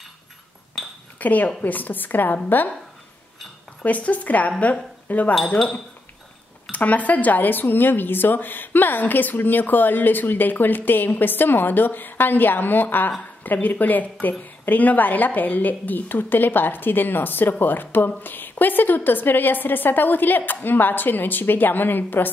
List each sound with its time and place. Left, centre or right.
0.8 s a sound: centre
1.2 s a woman's voice: left
3.8 s a woman's voice: left
6.7 s a woman's voice: left